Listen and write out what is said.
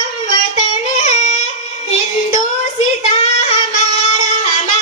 वतन है, हिंदुस्तान हमारा।